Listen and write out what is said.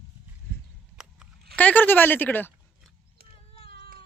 काय करतो बाले तिकडं?